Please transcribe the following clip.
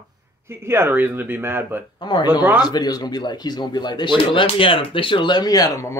He had a reason to be mad, but I'm already knowing what this video is gonna be like. He's gonna be like, they should have let me at him. They should have let me at him. I'm